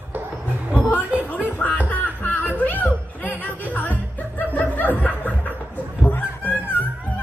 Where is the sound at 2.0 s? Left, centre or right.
Left.